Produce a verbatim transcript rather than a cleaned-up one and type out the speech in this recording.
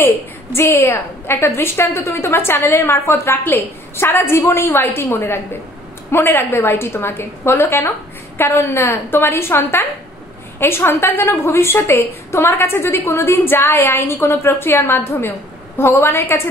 যে একটা দৃষ্টান্ত তুমি তোমার চ্যানেলের মারফত রাখলে, সারা জীবন এই ওয়াইটি মনে রাখবে, মনে রাখবে ওয়াইটি তোমাকে। বলো কেন? কারণ তোমার এই সন্তান, এই সন্তান যেন ভবিষ্যতে তোমার কাছে যদি কোনোদিন যায় আইনি কোনো প্রক্রিয়ার মাধ্যমেও, ভগবানের কাছে।